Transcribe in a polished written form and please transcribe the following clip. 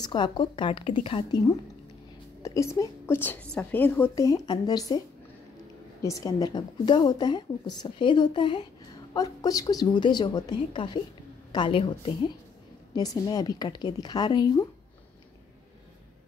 इसको आपको काट के दिखाती हूँ। तो इसमें कुछ सफ़ेद होते हैं अंदर से, जिसके अंदर का गूदा होता है वो कुछ सफ़ेद होता है, और कुछ कुछ गूदे जो होते हैं काफ़ी काले होते हैं, जैसे मैं अभी कट के दिखा रही हूँ।